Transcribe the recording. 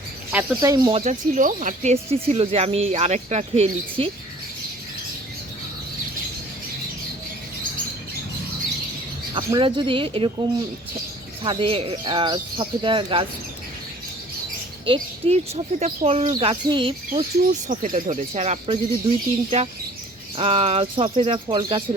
এতটাই মজা ছিল আর টেস্টি ছিল যে আমি আরেকটা খেয়ে নিচ্ছি। আপনারা যদি এরকম ছাদে সফেদা গাছ, একটি সফেদা ফল গাছেই প্রচুর সফেদা ধরেছে, আর আপনারা যদি 2-3টা সফেদা ফল গাছে।